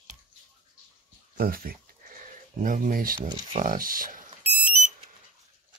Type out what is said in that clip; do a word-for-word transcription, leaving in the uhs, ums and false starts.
Perfect. No mess, no fuss.